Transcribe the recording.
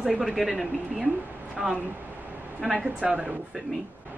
Was able to get in a medium, and I could tell that it will fit me.